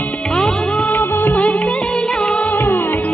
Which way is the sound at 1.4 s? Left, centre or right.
Centre.